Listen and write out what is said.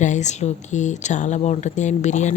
రైస్లోకి చాలా బాగుంటుంది. అండ్ బిర్యానీ.